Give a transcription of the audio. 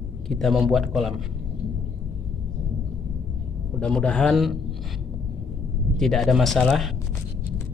Kita membuat kolam. Mudah-mudahan tidak ada masalah.